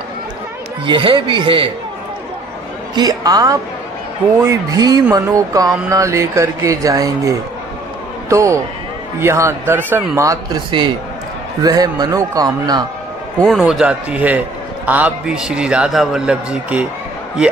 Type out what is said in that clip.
यह भी है कि आप कोई भी मनोकामना लेकर के जाएंगे तो यहाँ दर्शन मात्र से वह मनोकामना पूर्ण हो जाती है। आप भी श्री राधा वल्लभ जी के ये।